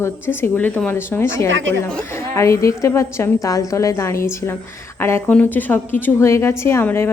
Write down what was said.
হচ্ছে সেগুলো তোমাদের সঙ্গে শেয়ার করলাম। আর এই দেখতে পাচ্ছ আমি তালতলায় দাঁড়িয়েছিলাম। আর এখন হচ্ছে সব কিছু হয়ে গেছে, আমরা এবার।